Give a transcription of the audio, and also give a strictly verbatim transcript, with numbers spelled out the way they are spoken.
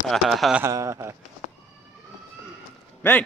Main.